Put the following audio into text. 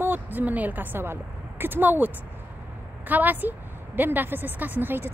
ዝምነየልካ ሰብ ኣሎ። ክትመውት ካብኣሲ ደም ዳፈሰስካስ።